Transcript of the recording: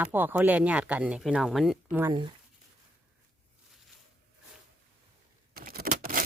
พ่อเขาแลนญาติกันเนี่ยพี่น้องมัน